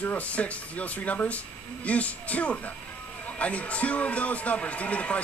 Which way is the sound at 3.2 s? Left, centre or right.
Left.